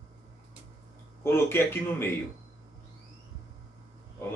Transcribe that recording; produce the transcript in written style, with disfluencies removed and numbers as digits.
Coloquei aqui no meio. Vamos.